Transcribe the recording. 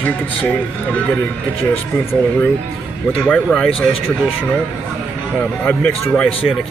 You can see, and you get you a spoonful of roux with the white rice as traditional. I've mixed the rice in.